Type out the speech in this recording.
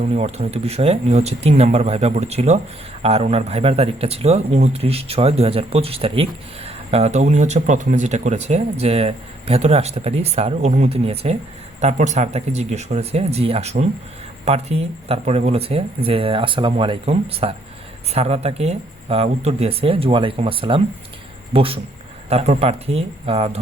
উনি অর্থনীতি বিষয়ে, উনি হচ্ছে 3 নাম্বার ভাইবা বোর্ড ছিল, আর ওনার ভাইবার তারিখটা ছিল 29/6/2025 তারিখ। তো উনি হচ্ছে প্রথমে যেটা করেছে যে ভেতরে আসতে পারি স্যার, অনুমতি নিয়েছে। তারপর স্যার তাকে জিজ্ঞেস করেছে জি আসুন। প্রার্থী তারপরে বলেছে যে আসসালামু আলাইকুম স্যার। স্যাররা তাকে উত্তর দিয়েছে যে ওয়ালাইকুম আসসালাম, বসুন। তারপর প্রার্থী।